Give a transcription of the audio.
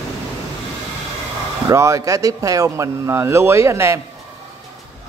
Rồi cái tiếp theo mình lưu ý anh em.